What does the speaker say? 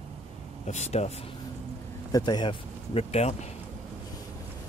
of stuff that they have ripped out.